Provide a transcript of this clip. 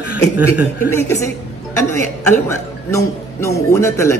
Hindi kasi, ano eh, alam mo, nung una talaga,